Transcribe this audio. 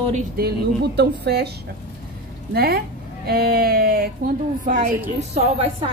Dele, o botão fecha, né? É, quando vai, o sol vai sair.